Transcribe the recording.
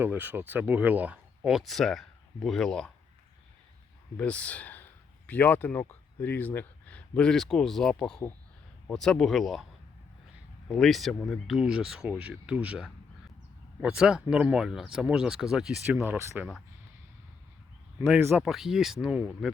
Що це бугила. Оце бугила. Без п'ятинок різних, без різкого запаху. Оце бугила. Листям вони дуже схожі, дуже. Оце нормально, це, можна сказати, їстівна рослина. В неї запах є, ну не.